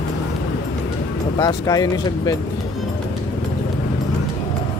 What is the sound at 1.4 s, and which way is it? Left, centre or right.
Speech, centre.